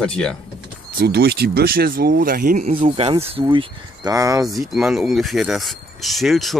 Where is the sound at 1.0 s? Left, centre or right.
Right; by 4.4 s centre.